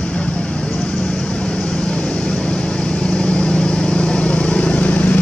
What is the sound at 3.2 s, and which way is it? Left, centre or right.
Vehicle, centre.